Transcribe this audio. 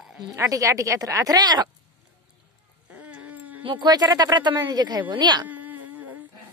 ଆଉ ଟିକେ, ଆଉ ଟିକେ, ଏଥର, ଏଥର। ମୁଁ ଖୁଆଇ ସାରେ, ତାପରେ ତମେ ନିଜେ ଖାଇବ, ନିଅ।